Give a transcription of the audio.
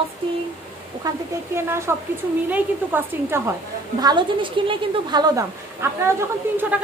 Costing, ওখান থেকে কেনা, সব কিছু মিলেই কিন্তু কস্টিংটা হয়। ভালো জিনিস কিনলে কিন্তু ভালো দাম। আপনারা যখন 300 টাকা।